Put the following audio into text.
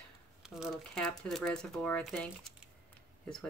A little cap to the reservoir, I think, is what